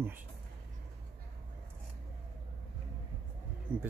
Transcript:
Años.